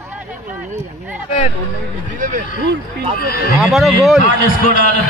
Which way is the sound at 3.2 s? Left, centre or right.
Left.